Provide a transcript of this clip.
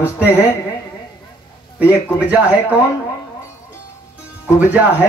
पूछते हैं तो ये कुब्जा है कौन? कुब्जा है।